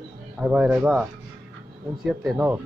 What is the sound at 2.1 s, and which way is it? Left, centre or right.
Speech, centre.